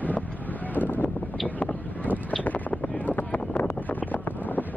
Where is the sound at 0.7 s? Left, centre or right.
Left.